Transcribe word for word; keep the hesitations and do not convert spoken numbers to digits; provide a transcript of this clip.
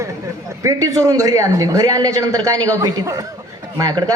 पेटी चोरून घरी आणली. घरी आणल्याच्या नंतर काय निघाव पेटीत? माझ्याकडे काय?